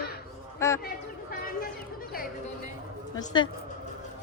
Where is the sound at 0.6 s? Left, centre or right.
Centre.